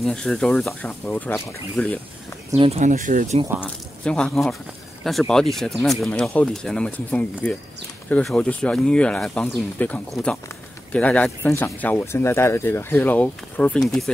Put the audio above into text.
今天是周日早上，我又出来跑长距离了。今天穿的是金华，金华很好穿，但是薄底鞋总感觉没有厚底鞋那么轻松愉悦。这个时候就需要音乐来帮助你对抗枯燥。给大家分享一下我现在带的这个 Halo Perfect DC。